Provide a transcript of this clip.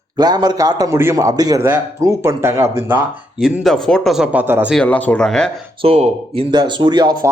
Glamour காட்ட முடியும் அப்படிங்கிறத ப்ரூவ் பண்ணிட்டாங்க அப்படின்னு தான் இந்த ஃபோட்டோஸை பார்த்த ரசிகர்கள்லாம் சொல்கிறாங்க. ஸோ இந்த சூர்யா.